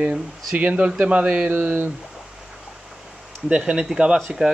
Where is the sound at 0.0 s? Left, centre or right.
Right.